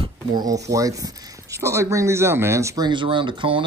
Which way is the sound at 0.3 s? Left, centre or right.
Right.